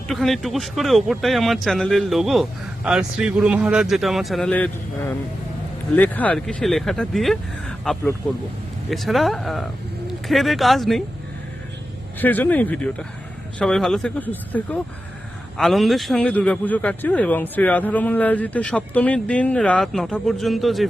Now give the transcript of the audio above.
একটুখানি টুকুস করে ওপরটাই আমার চ্যানেলের লোগো আর শ্রী গুরু মহারাজ যেটা আমার চ্যানেলের লেখা আর কি, সেই লেখাটা দিয়ে আপলোড করব। এছাড়া খেয়ে দিয়ে কাজ নেই, সেই জন্য এই ভিডিওটা। সবাই ভালো থেকো, সুস্থ থেকো, আনন্দের সঙ্গে দুর্গাপুজো কাটিও। এবং শ্রী রাধারমণ লালজিতে সপ্তমীর দিন রাত 9টা পর্যন্ত যে